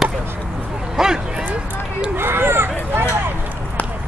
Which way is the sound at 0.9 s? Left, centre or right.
Centre.